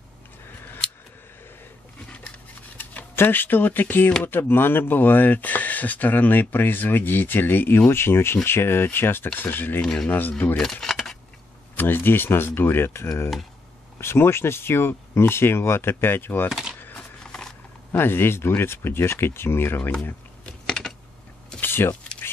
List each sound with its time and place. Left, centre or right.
2.8 s speech: left
9.8 s speech: centre
10.0 s speech: left
10.6 s a sound: centre
11.7 s speech: left
16.4 s speech: centre
17.2 s a sound: centre
17.9 s speech: left
20.4 s typing: centre
21.5 s a sound: left